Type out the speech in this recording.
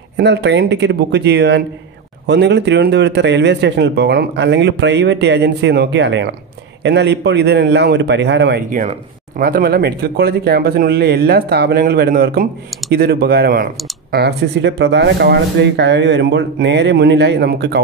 എന്നാൽ train ticket book ചെയ്യുവാൻ ഒന്നുകിൽ തിരുവനന്തപുരത്ത് റെയിൽവേ സ്റ്റേഷനിൽ പോകണം, അല്ലെങ്കിൽ പ്രൈവറ്റ് ഏജൻസിയെ നോക്കി അലയണം. എന്നാൽ ഇപ്പോൾ ഇതിനെല്ലാം ഒരു പരിഹാരമായിരിക്കുകയാണ്. മാത്രമല്ല, മെഡിക്കൽ കോളേജ് ക്യാമ്പസിനുള്ളിലെ എല്ലാ സ്ഥാപനങ്ങളിൽ വരുന്നവർക്കും ഇതൊരു ഉപകാരമാണ്. RCCയുടെ പ്രധാന കവാടത്തിലേക്ക് കയറി വരുമ്പോൾ നേരെ മുന്നിലായി നമുക്ക്